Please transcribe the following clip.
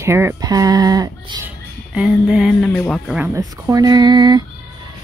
Carrot patch. And then let me walk around this corner.